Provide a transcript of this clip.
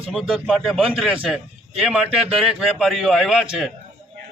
મુદત માટે બંધ રહેશે, એ માટે દરેક વેપારીઓ આવ્યા છે.